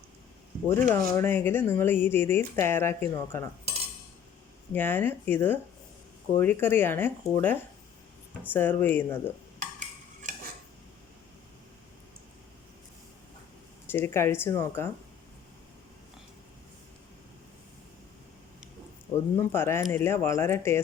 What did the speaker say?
ഒരു തവണയെങ്കിലും നിങ്ങൾ ഈ രീതിയിൽ തയ്യാറാക്കി നോക്കണം. ഞാൻ ഇത് കോഴിക്കറിയാണ് കൂടെ സെർവ് ചെയ്യുന്നത്. ശരി, കഴിച്ചു നോക്കാം. ഒന്നും പറയാനില്ല, വളരെ ടേസ്റ്റ്.